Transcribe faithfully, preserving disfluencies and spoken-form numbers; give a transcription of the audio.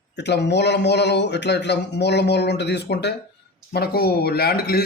ఇట్లా మూలలు మూలలు ఇట్లా ఇట్లా మూలలు మూలలు ఉంటే తీసుకుంటే మనకు ల్యాండ్కి.